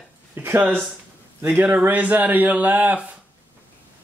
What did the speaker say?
Because they get a raise out of your laugh.